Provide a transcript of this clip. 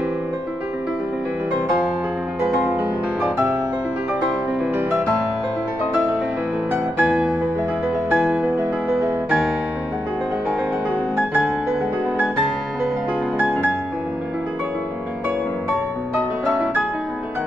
(no speech)